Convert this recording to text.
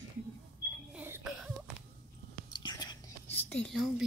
Stay.